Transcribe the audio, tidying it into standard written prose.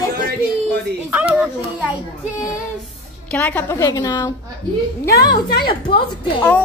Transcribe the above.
It's gonna be like this. Can I cut the cake now? No, it's not your birthday. Oh.